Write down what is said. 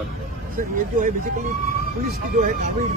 Sir, ये जो है बेसिकली पुलिस की जो है कार्रवाई।